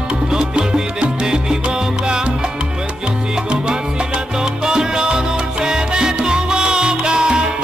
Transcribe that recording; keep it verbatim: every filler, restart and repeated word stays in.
No te olvides de mi boca, pues yo sigo vacilando con lo dulce de tu boca.